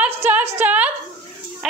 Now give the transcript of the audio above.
Stop, stop.